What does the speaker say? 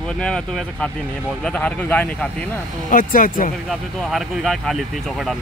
वो नहीं, मैं तो वैसे खाती नहीं है बहुत, वैसे हर कोई गाय नहीं खाती है ना, तो अच्छा। चोकर के हिसाब से तो हर कोई गाय खा लेती है चोकर डालने।